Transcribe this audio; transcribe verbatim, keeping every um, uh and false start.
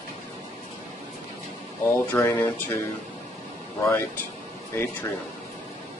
All drain into right atrium.